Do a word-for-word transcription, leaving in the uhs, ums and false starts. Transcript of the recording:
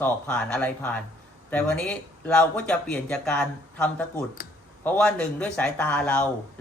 สอบผ่านอะไรผ่าน แต่วันนี้เราก็จะเปลี่ยนจากการทำตะกรุด เพราะว่าหนึ่งด้วยสายตาเรา